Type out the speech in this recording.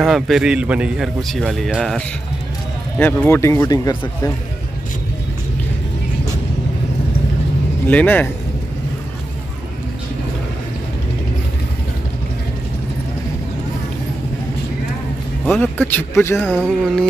यहाँ पे रील बनेगी हर कुछ ही वाली यार। यहाँ पे वोटिंग वोटिंग कर सकते हैं। लेना है और छुप जाओ।